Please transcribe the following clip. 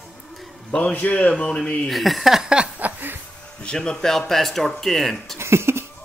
Bonjour, mon ami. Je m'appelle Pastor Kent.